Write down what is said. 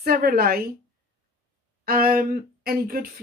Cerelac any good for